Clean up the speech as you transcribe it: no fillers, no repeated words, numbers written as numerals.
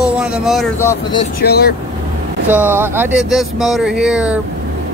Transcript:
Pull one of the motors off of this chiller. So I did this motor here.